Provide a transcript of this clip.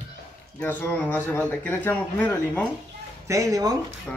Ya solo nos hace falta. ¿Qué le echamos primero? ¿El limón? Sí, limón.